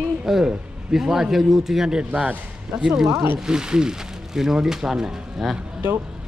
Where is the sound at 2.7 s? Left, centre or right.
Centre.